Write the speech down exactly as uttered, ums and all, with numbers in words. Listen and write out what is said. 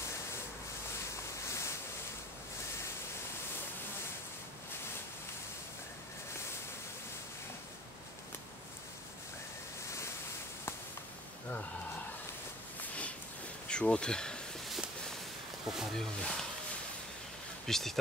Şu otu koparıyorum ya. Biçtikten.